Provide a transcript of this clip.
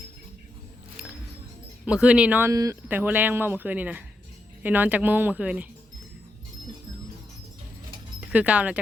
เมื่อคืนนี้นอนแต่หัวแรงบ่เมื่อคืนนี้นะ ได้นอนจักโมงเมื่อคืนนี้ คือเก่านะ.